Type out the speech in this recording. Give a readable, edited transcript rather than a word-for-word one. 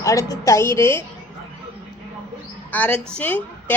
அடுத்து தயிர் அரைச்சி.